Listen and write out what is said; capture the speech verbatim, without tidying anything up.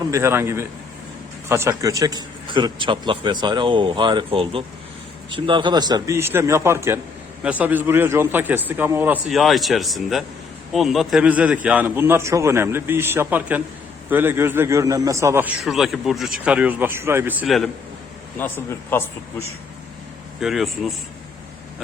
Bir herhangi bir kaçak göçek, kırık, çatlak vesaire. Oo, harika oldu. Şimdi arkadaşlar bir işlem yaparken mesela biz buraya conta kestik ama orası yağ içerisinde. Onu da temizledik. Yani bunlar çok önemli. Bir iş yaparken böyle gözle görünen, mesela bak şuradaki burcu çıkarıyoruz. Bak şurayı bir silelim. Nasıl bir pas tutmuş görüyorsunuz.